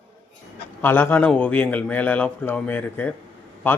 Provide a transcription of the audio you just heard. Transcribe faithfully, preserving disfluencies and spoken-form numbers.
அழகான ஓவியங்கள் மேலெல்லாம் ஃபுல்லாகவுமே இருக்குது.